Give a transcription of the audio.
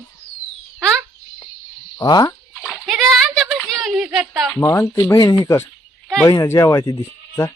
हा. आ? हे तर आमच्यापाशी येऊन हे करता. मग ती बहीण ही कर, बहीण जेवायची दी जा.